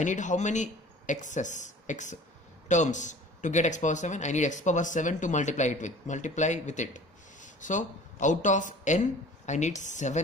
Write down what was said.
I need how many x terms to get x power 7? I need x power 7 to multiply with it. So out of n, I need 7.